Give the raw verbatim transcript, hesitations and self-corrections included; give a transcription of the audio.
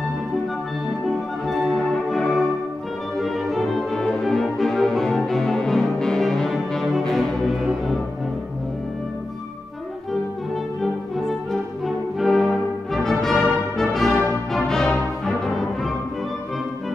(no speech)